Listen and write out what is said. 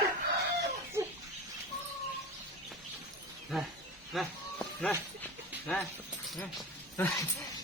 Nah, nah, nah, nah, nah.